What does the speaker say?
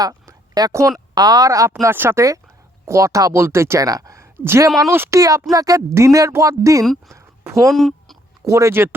এখন আর আপনার সাথে কথা বলতে চায় না। যে মানুষটি আপনাকে দিনের পর দিন ফোন করে যেত।